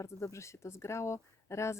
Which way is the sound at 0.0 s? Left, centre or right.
Left.